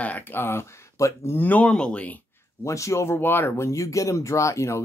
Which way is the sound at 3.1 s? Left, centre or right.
Left.